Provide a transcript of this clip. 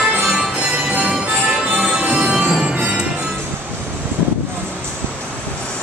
(no speech)